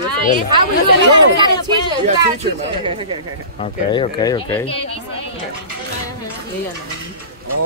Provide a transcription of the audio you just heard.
How we doing? We got a teacher. Okay.